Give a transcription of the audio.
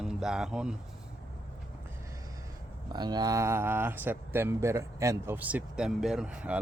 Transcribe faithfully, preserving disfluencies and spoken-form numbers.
Dahon. Mga September, end of September.